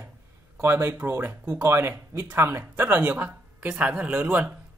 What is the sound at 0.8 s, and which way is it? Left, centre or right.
Speech, right.